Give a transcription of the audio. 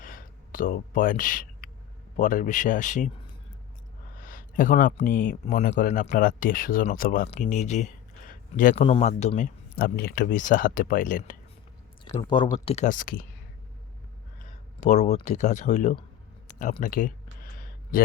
তো পয়েন্ট পরের বিষয়ে আসি। এখন আপনি মনে করেন আপনার আত্মীয় স্বজন অথবা আপনি নিজে যে কোনো মাধ্যমে আপনি একটা ভিসা হাতে পাইলেন। এখন পরবর্তী কাজ কি? পরবর্তী কাজ হইল আপনাকে যে